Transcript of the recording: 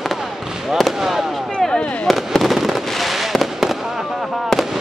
Voilà.